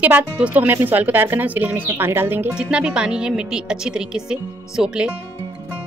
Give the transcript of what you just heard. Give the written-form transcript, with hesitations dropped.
उसके बाद दोस्तों हमें अपनी सॉइल को तैयार करना है, उसके लिए हम इसमें पानी डाल देंगे। जितना भी पानी है मिट्टी अच्छी तरीके से सोख ले।